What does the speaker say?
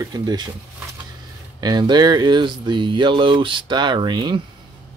Condition. And there is the yellow styrene.